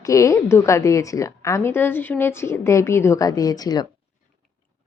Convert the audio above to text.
কে ধোকা দিয়েছিল? আমি তো শুনেছি দেবী ধোকা দিয়েছিল।